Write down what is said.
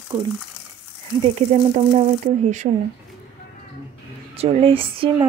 করি, দেখে যেন তোমরা আবার কেউ হেসো না। চলে এসেছি।